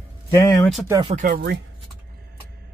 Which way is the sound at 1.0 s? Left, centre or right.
Right.